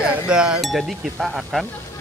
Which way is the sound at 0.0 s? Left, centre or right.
Centre.